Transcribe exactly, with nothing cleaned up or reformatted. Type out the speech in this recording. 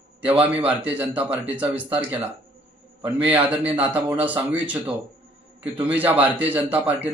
तेव्हा मी भारतीय जनता पार्टीचा विस्तार केला. पण मी आदरणीय नाथाभाऊंना सांगू इच्छितो की तुम्ही ज्या भारतीय जनता पार्टीला